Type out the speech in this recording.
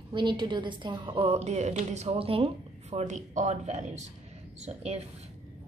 We need to do this thing, do this whole thing for the odd values. So if